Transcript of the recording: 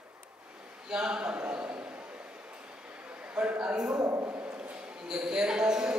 யான் பண்ணுறாங்க. But I know இங்கே கேரளாலே.